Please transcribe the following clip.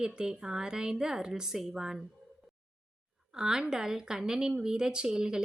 ஆராய்ந்து அருள் செய்வான். ஆண்டாள் கண்ணனின் வீரச் செயல்களை.